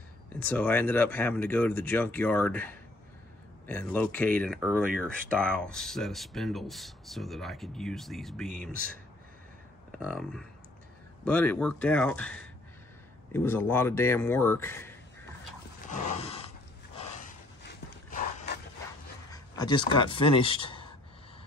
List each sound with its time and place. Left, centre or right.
0.5 s speech: centre
4.6 s speech: centre
5.3 s speech: centre
9.9 s speech: centre
15.9 s a sound: centre
17.6 s a sound: left
19.3 s speech: centre